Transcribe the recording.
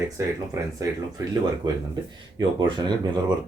Back സൈഡിലും front സൈഡിലും frill work വരുന്നുണ്ട്. ഈ പോർഷനിൽ മിറർ വർക്ക്.